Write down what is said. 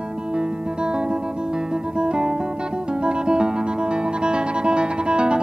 (no speech)